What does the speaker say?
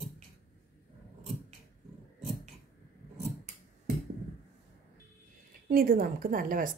ഇനി ഇത് നമുക്ക് നല്ല വശത്ത്.